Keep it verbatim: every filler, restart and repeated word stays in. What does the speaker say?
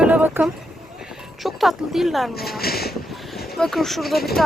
Şöyle bakın. Çok tatlı değiller mi ya? Bakın şurada bir tane.